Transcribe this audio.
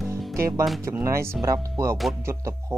គេបានចំណាយសម្រាប់ធ្វើអាវុធយុទ្ធភ